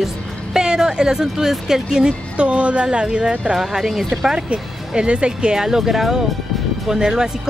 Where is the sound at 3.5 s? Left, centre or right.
Centre.